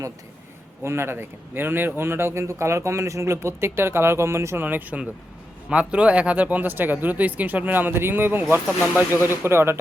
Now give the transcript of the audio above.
মধ্যে ওড়নাটা দেখেন, মেরুনের ওড়নাটাও কিন্তু কালার কম্বিনেশনগুলো, প্রত্যেকটার কালার কম্বিনেশন অনেক সুন্দর। মাত্র 1050 টাকা। দ্রুত স্ক্রিনশট মেরে আমাদের ইমো এবং হোয়াটসঅ্যাপ নাম্বার যোগাযোগ করে অর্ডারটা।